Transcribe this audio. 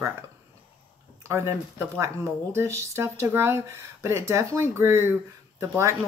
Grow, or the black moldish stuff to grow, but it definitely grew the black